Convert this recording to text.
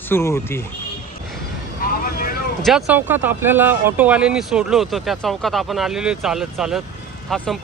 सुरू होती. ज्या चौकात आपल्याला ऑटोवाल्यांनी सोडलं होतं त्या चौकात आपण आलेलो आहे चालत चालत. हा.